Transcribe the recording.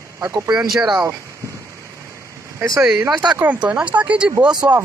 Acompanhando geral. É isso aí. Nós tá como, Tony? Nós tá aqui de boa, suave.